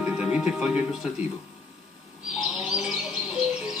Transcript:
Attentamente il foglio illustrativo.